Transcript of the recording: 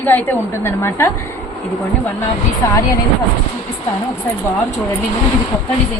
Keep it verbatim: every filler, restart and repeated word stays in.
గా అయితే ఉంటుందన్నమాట. ఇదిగోండి, one of the sorry అనేది ఫస్ట్ చూపిస్తాను. ఒకసారి బాగా చూడండి, ఎందుకంటే ఇది కొత్త డిజైన్.